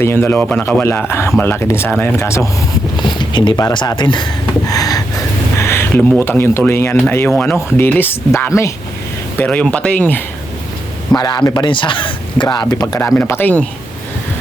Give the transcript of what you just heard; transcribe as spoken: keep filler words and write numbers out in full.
Yung dalawa pa nakawala, malaki din sana yun kaso hindi para sa atin. Lumutang yung tulingan ay yung ano, dilis, dami. Pero yung pating, marami pa din sa grabe pagkadami ng pating.